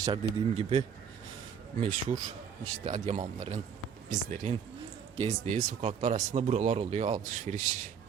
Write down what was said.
Dediğim gibi meşhur işte Adıyamanların, bizlerin gezdiği sokaklar aslında buralar oluyor. Alışveriş.